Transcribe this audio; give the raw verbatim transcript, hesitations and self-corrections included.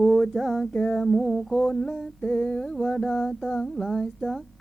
จาแก่หมู่คนและเทวดาตั้งหลายจัก